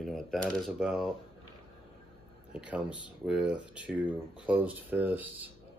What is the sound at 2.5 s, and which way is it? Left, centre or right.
Speech, centre.